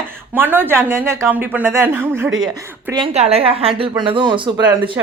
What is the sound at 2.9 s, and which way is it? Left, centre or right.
A woman's voice, right.